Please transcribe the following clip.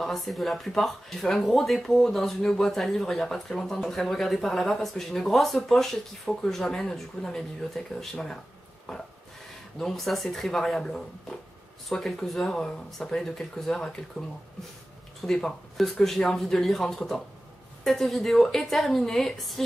Débarrassée de la plupart. J'ai fait un gros dépôt dans une boîte à livres il n'y a pas très longtemps. Je suis en train de regarder par là-bas parce que j'ai une grosse poche qu'il faut que j'amène du coup dans mes bibliothèques chez ma mère. Voilà. Donc ça c'est très variable. Soit quelques heures, ça peut aller de quelques heures à quelques mois. Tout dépend de ce que j'ai envie de lire entre temps. Cette vidéo est terminée. Si